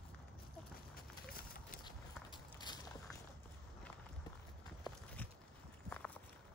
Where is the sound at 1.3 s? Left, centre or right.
Left.